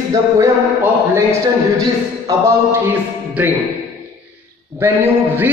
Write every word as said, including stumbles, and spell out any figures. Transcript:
The poem of Langston Hughes about his dream. When you read